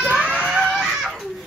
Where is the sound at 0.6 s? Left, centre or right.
Centre.